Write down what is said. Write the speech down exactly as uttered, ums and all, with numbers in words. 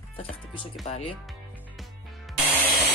Θα τα χτυπήσω και πάλι.